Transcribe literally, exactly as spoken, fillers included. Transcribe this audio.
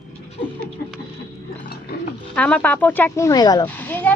আমার পাঁপড় চাটনি হয়ে গেল।